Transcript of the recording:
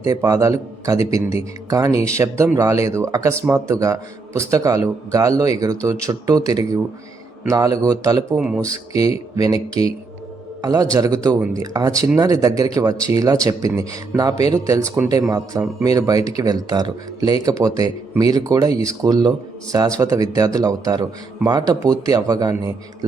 పాదాలు కదిపింది. కానీ శబ్దం రాలేదు. అకస్మాత్తుగా పుస్తకాలు గాల్లో ఎగురుతూ చుట్టూ తిరిగి నాలుగు తలుపు మూసుకి వెనక్కి. అలా జరుగుతూ ఉంది. ఆ చిన్నారి దగ్గరికి వచ్చి ఇలా చెప్పింది, నా పేరు తెలుసుకుంటే మాత్రం మీరు బయటికి వెళ్తారు. లేకపోతే మీరు కూడా ఈ స్కూల్లో శాశ్వత విద్యార్థులు అవుతారు. మాట పూర్తి అవ్వగానే.